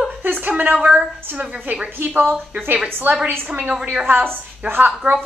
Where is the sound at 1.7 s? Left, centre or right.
Right.